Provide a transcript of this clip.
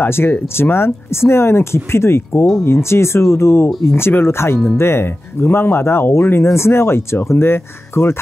아시겠지만 snare에는 깊이도 있고 인치수도 인치별로 다 있는데 음악마다 어울리는 snare가 있죠. 근데 그걸